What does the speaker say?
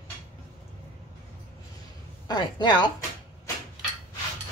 All right, now